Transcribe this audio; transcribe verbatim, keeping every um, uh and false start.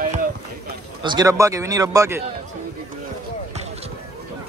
Let's get a bucket. We need a bucket.